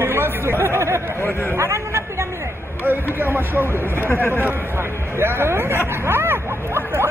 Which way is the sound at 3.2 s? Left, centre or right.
Right.